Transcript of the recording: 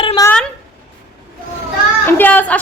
মান ইমতিয়াজ।